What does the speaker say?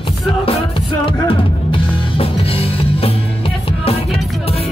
So good, so good. Yes, Lord, yes, Lord.